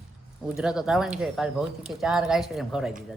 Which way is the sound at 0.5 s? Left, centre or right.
Centre.